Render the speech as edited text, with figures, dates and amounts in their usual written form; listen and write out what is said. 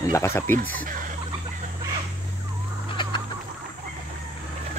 Ang lakas sa feeds.